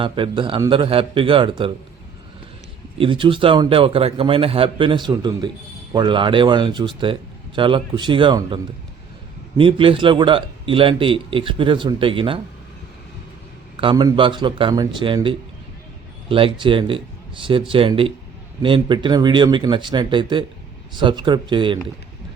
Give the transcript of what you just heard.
పెద్ద అందరూ హ్యాపీగా ఆడతారు. ఇది చూస్తూ ఉంటే ఒక రకమైన హ్యాపీనెస్ ఉంటుంది. వాళ్ళు ఆడే వాళ్ళని చూస్తే చాలా ఖుషిగా ఉంటుంది. మీ ప్లేస్లో కూడా ఇలాంటి ఎక్స్పీరియన్స్ ఉంటే గిన కామెంట్ బాక్స్లో కామెంట్ చేయండి, లైక్ చేయండి, షేర్ చేయండి. నేను పెట్టిన వీడియో మీకు నచ్చినట్టయితే సబ్స్క్రైబ్ చేయండి.